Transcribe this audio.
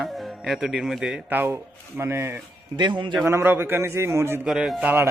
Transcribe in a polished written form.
এতটির মধ্যে, তাও মানে দেহুম। যখন আমরা অপেক্ষা নিছি মসজিদ ঘরের তালাটা।